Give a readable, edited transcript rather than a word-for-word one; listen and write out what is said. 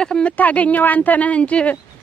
የምታገኘው አንተ ነህ እንጂ።